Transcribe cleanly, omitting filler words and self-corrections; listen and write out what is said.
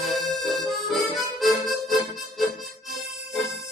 (no speech)